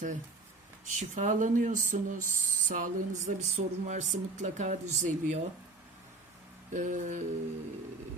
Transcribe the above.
Şifalanıyorsunuz. Sağlığınızda bir sorun varsa mutlaka düzeliyor.